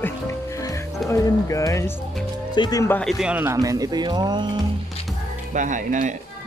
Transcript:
So ayun guys. So ito yung bahay, ito yung ano namin, ito yung bahay na.